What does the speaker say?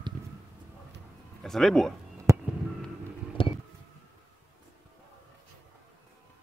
Essa veio boa.